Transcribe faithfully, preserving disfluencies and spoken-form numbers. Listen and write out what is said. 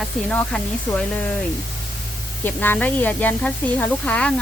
คัสซีนอกคันนี้สวยเลย เก็บงานละเอียดยันคัสซีค่ะลูกค้า